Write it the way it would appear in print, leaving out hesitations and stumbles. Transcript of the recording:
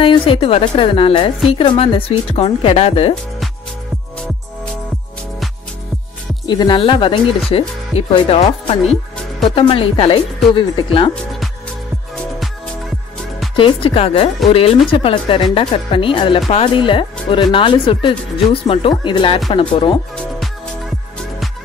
வெங்காயம் சேர்த்து வதக்குறதுனால சீக்கிரமாக அந்த ஸ்வீட் கார்ன் கெடாது. இது நல்லா வதங்கிடுச்சு. இப்போ இதை ஆஃப் பண்ணி கொத்தமல்லி தழை தூவி விட்டுக்கலாம். டேஸ்ட்டுக்காக ஒரு எலுமிச்சை பழத்தை ரெண்டாக கட் பண்ணி அதில் பாதியில் ஒரு 4 சொட்டு ஜூஸ் மட்டும் இதில் ஆட் பண்ண போகிறோம்.